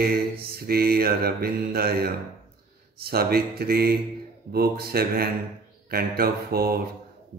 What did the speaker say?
Sri Aravindaya. Savitri, Book 7, Canto 4.